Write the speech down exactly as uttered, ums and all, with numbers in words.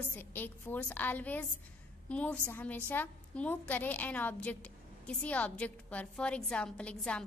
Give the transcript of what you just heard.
एक force always moves, हमेशा move करे, एन ऑब्जेक्ट, किसी ऑब्जेक्ट पर। For example, example.